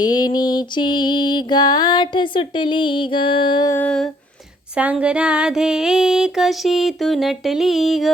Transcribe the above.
वेणीची गाठ सुटली ग, सांग राधे कशी तू नटली ग.